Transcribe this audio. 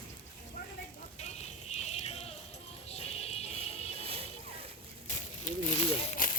এই তো নিবি গেল।